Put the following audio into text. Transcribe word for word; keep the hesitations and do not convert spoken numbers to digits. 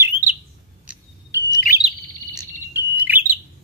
(no speech)